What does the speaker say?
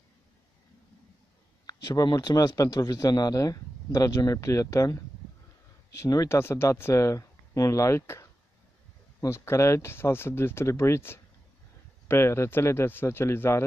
Și vă mulțumesc pentru vizionare, dragii mei prieteni. Și nu uitați să dați un like, un subscribe sau să distribuiți pe rețele de socializare.